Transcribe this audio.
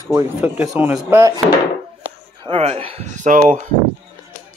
Go ahead and flip this on his back. All right, so.